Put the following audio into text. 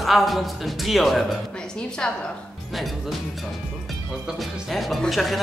Avond een trio hebben. Nee, is niet op zaterdag. Nee, toch? Dat is niet op zaterdag, toch? Wat dacht ik gisteren? Hè? Wacht, pak je agenda.